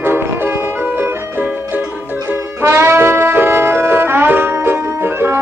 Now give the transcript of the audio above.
(no speech)